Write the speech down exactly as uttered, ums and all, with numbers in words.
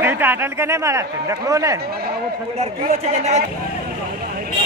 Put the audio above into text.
हटल के नहीं मारा देखलो ने। लड़कियों छै।